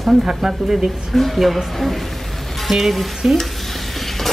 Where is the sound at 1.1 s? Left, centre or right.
Centre.